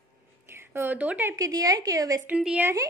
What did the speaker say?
दो टाइप के दिया है कि वेस्टर्न दिया है।